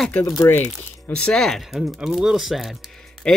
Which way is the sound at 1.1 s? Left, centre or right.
Centre.